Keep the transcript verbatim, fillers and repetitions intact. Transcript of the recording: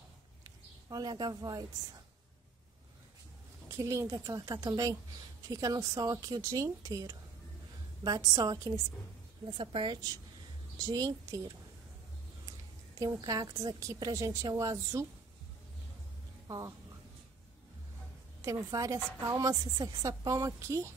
Olha a agavoides. Que linda que ela tá também. Fica no sol aqui o dia inteiro. Bate sol aqui nesse, nessa parte o dia inteiro. Tem um cactus aqui pra gente, é o azul. Ó. Temos várias palmas. Essa, essa palma aqui.